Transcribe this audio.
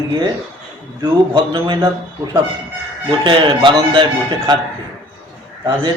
গিয়ে দু ভদ্রমহিলা বসে বারান্দায় বসে খাচ্ছে, তাদের।